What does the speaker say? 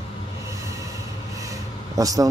Основ.